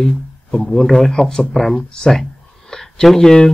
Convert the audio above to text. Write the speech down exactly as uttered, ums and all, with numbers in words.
ប្រាំបួនរយហុកសិបប្រាំសេះ។ អញ្ចឹងយើង